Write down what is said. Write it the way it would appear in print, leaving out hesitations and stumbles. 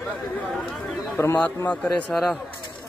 परमात्मा करे सारा।